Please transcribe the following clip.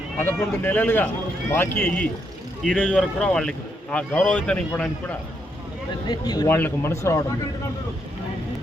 11 నెలలుగా బాకీ అయ్యి ఈ రోజు వరకు కూడా వాళ్ళకి ఆ గౌరవవేతనం ఇవ్వడానికి కూడా వాళ్ళకు మనసు రావడం లేదు.